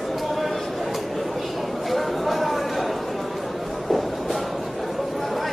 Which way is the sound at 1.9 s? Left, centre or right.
Centre.